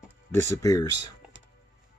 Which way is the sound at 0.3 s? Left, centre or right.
Centre.